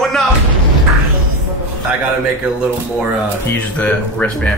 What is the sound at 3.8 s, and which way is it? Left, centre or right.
Speech, centre.